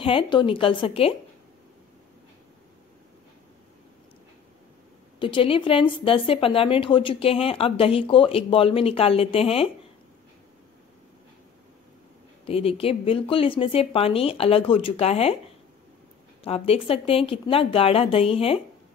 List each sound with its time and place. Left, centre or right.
0.0 s speech: centre
5.2 s speech: left
12.4 s speech: left